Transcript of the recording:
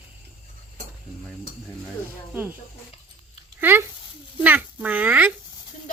เห็นไหมเห็นไหม ฮะมาหมา